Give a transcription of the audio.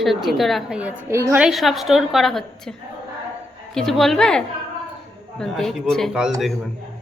সবজি তো রাখাই আছে, এই ঘরেই সব স্টোর করা হচ্ছে। কিছু বলবে? কি বলবো, কাল দেখবেন।